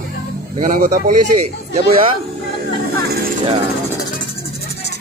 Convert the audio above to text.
Dengan anggota polisi, ya Bu ya. Ya.